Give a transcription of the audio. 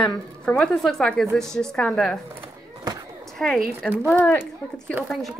From what this looks like is it's just kind of taped, and look at the cute little things you